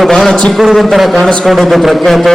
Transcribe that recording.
ಬಹಳ ಚಿಕ್ಕ ಹುಡುಗನ ತರ ಕಾಣಿಸ್ಕೊಂಡಿದ್ದು ಪ್ರಖ್ಯಾತ.